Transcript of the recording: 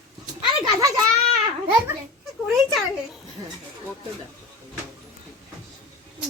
আরে গাধা যা করেই ছাড়বে। করতে দাও।